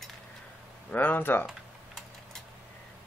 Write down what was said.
Right on top.